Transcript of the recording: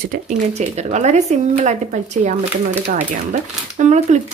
ഇങ്ങനെ ചെയ്തെടുക്കുക. വളരെ സിമ്പിളായിട്ട് ചെയ്യാൻ പറ്റുന്ന ഒരു കാര്യമാണ്. നമ്മൾ ക്ലിപ്പ്.